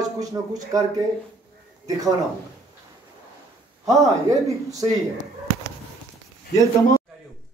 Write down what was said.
कुछ न कुछ करके दिखाना होगा। हाँ, ये भी सही है। ये तमाम। करियो।